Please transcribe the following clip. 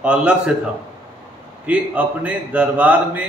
और लक्ष्य था कि अपने दरबार में।